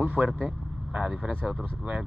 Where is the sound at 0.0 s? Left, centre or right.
Right.